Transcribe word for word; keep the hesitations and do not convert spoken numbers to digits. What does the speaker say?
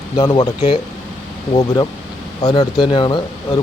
ഇതാണ് വടക്കേ ഗോപുരം. അതിനടുത്ത് തന്നെയാണ് ഒരു.